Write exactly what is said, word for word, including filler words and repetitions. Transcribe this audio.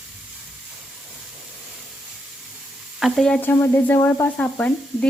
आता याच्यामध्ये जवळपास आपण.